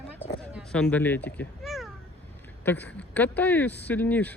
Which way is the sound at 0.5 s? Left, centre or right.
Centre.